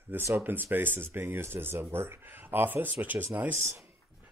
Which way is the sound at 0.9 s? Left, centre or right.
Right.